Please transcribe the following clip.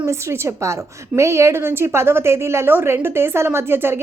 మిస్రీ చెప్పారు. మే 7 నుంచి 10వ తేదీలలో రెండు దేశాల మధ్య జరిగిన